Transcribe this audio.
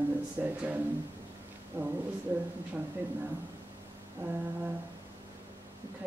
That said, oh, what was the, I'm trying to think now.